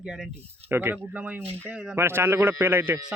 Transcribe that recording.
Guarantee. గుడ్లమై ఉంటే మన channel కూడా పేలు అయితే.